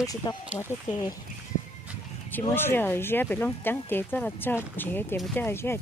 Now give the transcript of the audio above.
Chỉ tao quá thế chị chỉ muốn xíu ở bị long trắng chị cho là cho chị mà cho.